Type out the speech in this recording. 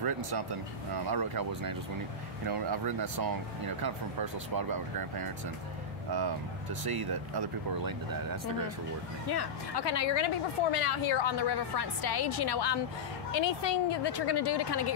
Written something. I wrote Cowboys and Angels when you know, I've written that song, you know, kind of from a personal spot about my grandparents, and to see that other people are relating to that, that's the greatest reward for me. Yeah. Okay, now you're going to be performing out here on the riverfront stage. You know, anything that you're going to do to kind of get